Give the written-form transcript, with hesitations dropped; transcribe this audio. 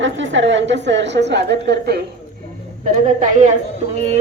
सर्वांचे सहर्ष स्वागत करते. खरं तर ताई, आज तुम्ही.